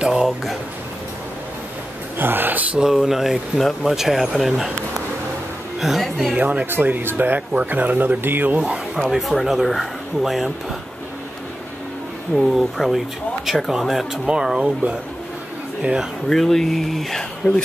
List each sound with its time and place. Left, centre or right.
0.0 s a sound: centre
2.1 s speech: right
2.8 s speech: centre
5.8 s speech: centre
6.3 s speech: right
6.6 s speech: right
9.1 s speech: centre
12.4 s speech: centre
14.6 s speech: right
16.3 s speech: centre